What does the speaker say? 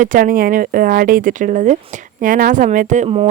വെച്ചാണ് ഞാൻ ആഡ് ചെയ്തിട്ടുള്ളത്. ഞാൻ ആ സമയത്ത്.